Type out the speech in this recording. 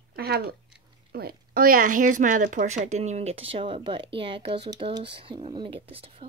I have, wait, oh yeah, here's my other Porsche. I didn't even get to show it, but yeah, it goes with those. Hang on, let me get this to focus.